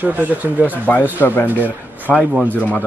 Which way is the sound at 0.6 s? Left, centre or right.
Left.